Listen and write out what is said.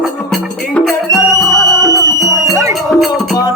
ఇంకెన్నడు మారనున్నాయో.